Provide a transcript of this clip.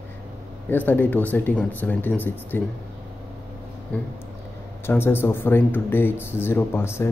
Yesterday it was setting at 1716. Chances of rain today it's 0%.